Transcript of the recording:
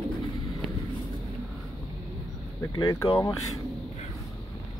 De kleedkamers.